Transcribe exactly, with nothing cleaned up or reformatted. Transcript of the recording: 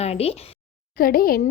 ಮಾಡಿ. ಈ ಕಡೆ ಎಣ್ಣೆ.